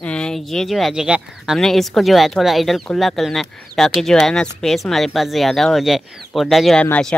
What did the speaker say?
ये जो है जगह हमने इसको जो है थोड़ा इधर खुला करना है ताकि जो है ना स्पेस हमारे पास ज़्यादा हो जाए। पौधा जो है माशा।